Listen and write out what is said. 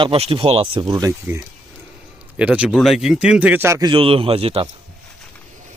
4-5টি ফল আছে ব্রুনাই কিংয়ে। এটা হচ্ছে ব্রুনাই কিং, 3 থেকে 4 কেজি ওজন হয় যেটার।